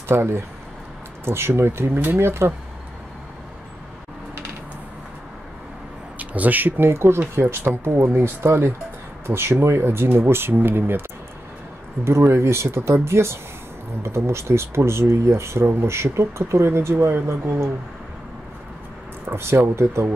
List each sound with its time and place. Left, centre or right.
0.1 s speech: right
6.1 s speech: right
6.9 s speech: right
19.2 s speech: right